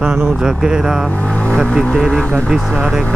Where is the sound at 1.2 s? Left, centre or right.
Centre.